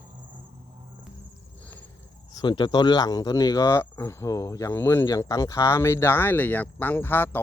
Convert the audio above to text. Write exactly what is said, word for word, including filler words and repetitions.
ส่วนเจ้าต้นหลังต้นนี้ก็โอ้โหยังมึนยังตั้งท่าไม่ได้เลยยังตั้งท่าต่อ